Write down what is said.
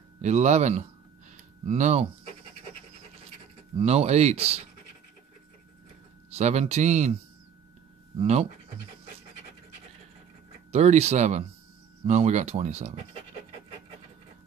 11. No. No eights. 17. Nope. 37. No, we got 27.